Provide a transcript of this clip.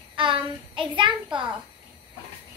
Example.